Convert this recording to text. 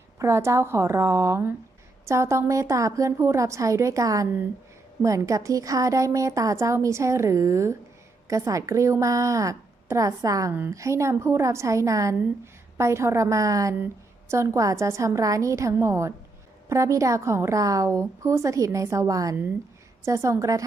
เพราะเจ้าขอร้อง เจ้าต้องเมตตาเพื่อนผู้รับใช้ด้วยกัน เหมือนกับที่ข้าได้เมตตาเจ้ามิใช่หรือ กษัตริย์กริ้วมาก ตรัสสั่งให้นำผู้รับใช้นั้นไปทรมาน จนกว่าจะชำระหนี้ทั้งหมด พระบิดาของเราผู้สถิตในสวรรค์ จะทรงกระท